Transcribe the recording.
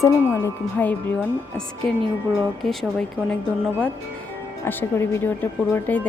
আসসালামু আলাইকুম, hi everyone. আজকের নিউ ব্লগে সবাইকে অনেক ধন্যবাদ। আশা করি ভিডিওটা পুরোটাই।